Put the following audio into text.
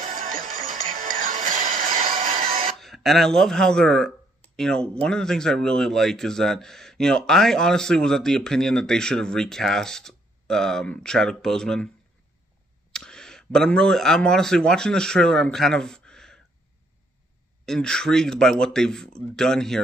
The Protector. And I love how they're, you know, one of the things I really like is that, you know, I honestly was at the opinion that they should have recast Chadwick Boseman. But I'm honestly watching this trailer, I'm kind of intrigued by what they've done here.